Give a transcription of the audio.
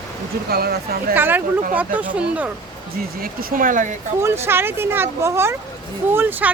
প্রচুর কালার আছে। আমরা কালারগুলো কত সুন্দর। জি জি, একটু সময় লাগে। ফুল 3.5 হাত বহর, ফুল।